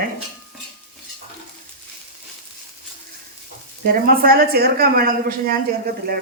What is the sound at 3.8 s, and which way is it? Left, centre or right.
A woman's voice, right.